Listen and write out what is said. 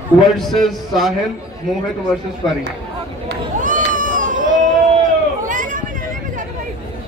Versus Sahil, Mohit versus Pari.